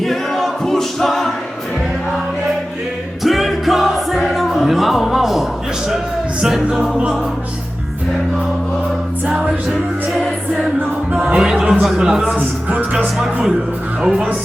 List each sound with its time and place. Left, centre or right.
0.0 s a capella: centre
3.2 s music: centre
11.1 s music: right
11.6 s speech: centre
12.7 s music: right
14.0 s music: centre